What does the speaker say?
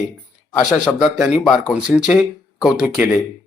अशा शब्दात त्यांनी बार कौन्सिलचे कौतुक केले.